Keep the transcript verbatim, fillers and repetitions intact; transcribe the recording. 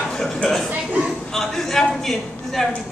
Uh, this is African. This is African.